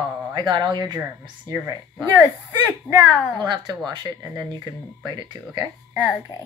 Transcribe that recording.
I got all your germs. You're right. Well, You're sick now. We'll have to wash it, and then you can bite it too, okay? Okay.